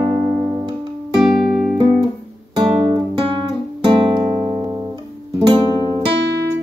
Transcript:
(no speech)